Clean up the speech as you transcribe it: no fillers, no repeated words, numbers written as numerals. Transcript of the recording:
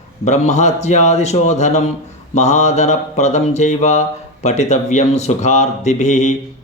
బ్రహ్మహత్యాదిశోధనం మహాధనప్రదం చైవ పఠితవ్యం సుఖార్థిభిః.